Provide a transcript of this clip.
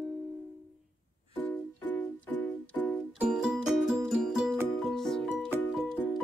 (no speech)